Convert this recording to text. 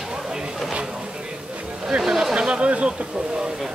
Questa è una scalata di sotto qua.